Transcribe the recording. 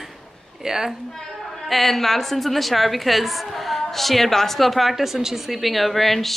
Yeah. And Madison's in the shower because she had basketball practice and she's sleeping over, and